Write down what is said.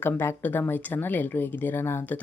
Welcome back to the my channel. ಎಲ್ಲರೂ ಹೇಗಿದ್ದೀರಾ? ನಾನಂತೂ.